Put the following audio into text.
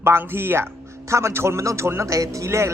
บางทีอ่ะถ้ามันชนมันต้องชนตั้งแต่ทีแรก